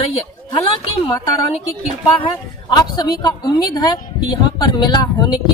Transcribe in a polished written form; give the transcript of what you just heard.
रही है। हालांकि माता रानी की कृपा है, आप सभी का उम्मीद है कि यहाँ पर मेला होने की।